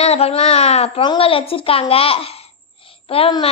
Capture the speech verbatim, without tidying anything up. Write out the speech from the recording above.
அந்த பக்கம்லாம் பொங்கல் வச்சுருக்காங்க. இப்போ.